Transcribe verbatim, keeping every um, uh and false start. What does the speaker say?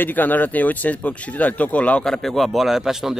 De canal já tem oitocentos e poucos inscritos. Ele tocou lá, o cara pegou a bola, parece que o nome dele.